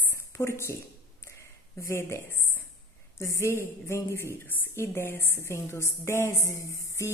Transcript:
Por quê? V10. V vem de vírus e 10 vem dos 10.